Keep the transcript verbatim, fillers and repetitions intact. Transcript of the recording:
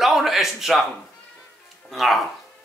Laune Essenssachen. Na.